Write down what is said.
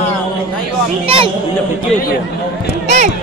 पूजा फीकी होती है।